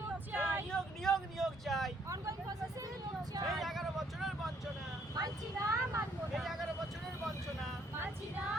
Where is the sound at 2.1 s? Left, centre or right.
Right.